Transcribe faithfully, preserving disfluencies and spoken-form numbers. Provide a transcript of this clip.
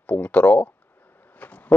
punct ro.